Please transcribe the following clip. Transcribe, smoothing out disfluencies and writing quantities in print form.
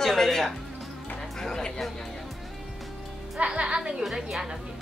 เจอเลยอ่ะ นะยัง และอันหนึ่งอยู่ได้กี่อันนะพี่?